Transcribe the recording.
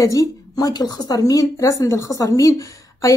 دي مايكل خسر مين؟ راسندل خسر مين؟